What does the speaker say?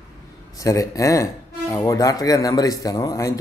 సరే, ఓ డాక్టర్ గారి నెంబర్ ఇస్తాను, ఆయన.